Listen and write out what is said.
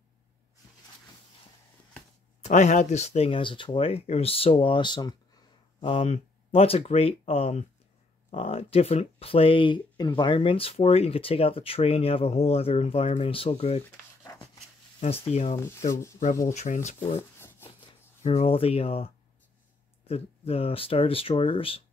I had this thing as a toy. It was so awesome. Lots of great different play environments for it. You could take out the train. You have a whole other environment. It's so good. That's the Rebel Transport. Here are all the Star Destroyers.